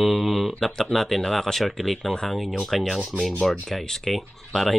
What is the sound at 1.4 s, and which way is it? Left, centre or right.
Speech, centre.